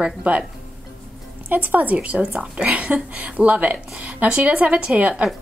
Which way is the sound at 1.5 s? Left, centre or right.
Right.